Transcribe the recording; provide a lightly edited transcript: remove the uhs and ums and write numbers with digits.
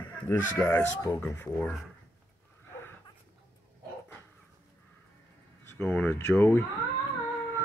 This guy's spoken for. It's going to Joey.